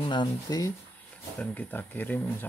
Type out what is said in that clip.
Nanti dan kita kirim insya.